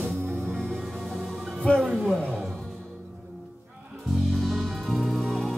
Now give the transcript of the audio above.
Very well.